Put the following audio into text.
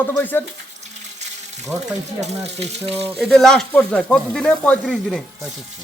কত পাইছেন? ঘর পাইছি আপনার 2300। এটা লাস্ট পর্যায়ে কত দিনে? 35 দিনে। 35।